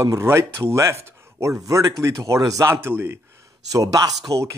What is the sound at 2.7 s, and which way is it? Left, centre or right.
Speech, right.